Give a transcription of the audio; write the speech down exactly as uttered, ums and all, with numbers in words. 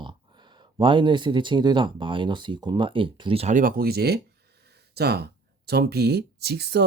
Y는 x의 대칭 이동이다. 마이너스 이, 일. 둘이 자리 바꾸기지. 자, 점 B 직선.